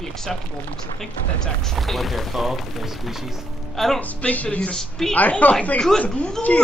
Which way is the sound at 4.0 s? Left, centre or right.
Left.